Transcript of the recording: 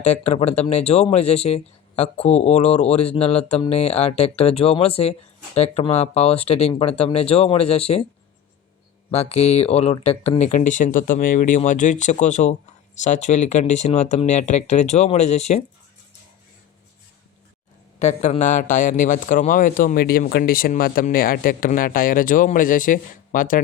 Tractor પણ તમને જોવા મળી જશે. આખું all over original તમને આ ટ્રેક્ટર જોવા મળશે. ટ્રેક્ટરમાં પાવર સ્ટેરિંગ પણ તમને જોવા મળી જશે. બાકી ઓલ ઓવર ટ્રેક્ટરની કન્ડિશન તો તમે વિડીયોમાં જોઈ જ શકો છો. સાચવેલી કન્ડિશનમાં તમને આ ટ્રેક્ટર જોવા મળી જશે. ટ્રેક્ટરના ટાયરની વાત કરવામાં આવે તો મીડિયમ કન્ડિશનમાં તમને આ ટ્રેક્ટરના ટાયર જોવા મળી જશે. માત્ર.